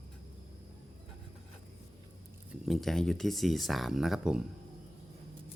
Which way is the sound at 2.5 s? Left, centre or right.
Centre.